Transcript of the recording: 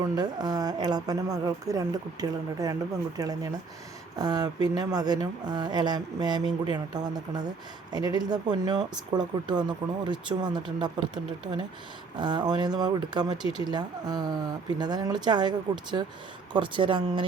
ഉണ്ട്. എളാപ്പന്റെ മകൾക്ക് രണ്ട് കുട്ടികളുണ്ട് കേട്ടോ. രണ്ട് പെൺകുട്ടികൾ തന്നെയാണ്. പിന്നെ മകനും മേമിയും കൂടിയാണ് കേട്ടോ വന്നിരിക്കണത്. അതിന്റെ ഇടയിൽ ഇതാ പൊന്നു സ്കൂളൊക്കെ വിട്ട് വന്നിക്കണു. റിച്ചും വന്നിട്ടുണ്ട്, അപ്പുറത്തുണ്ട് കേട്ടോ. ഓനെയൊന്നും എടുക്കാൻ പറ്റിയിട്ടില്ല. പിന്നെ അതാ ഞങ്ങൾ ചായയൊക്കെ കുടിച്ച് കുറച്ച് നേരം അങ്ങനെ.